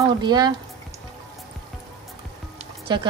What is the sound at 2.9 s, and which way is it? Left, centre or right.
Speech, centre.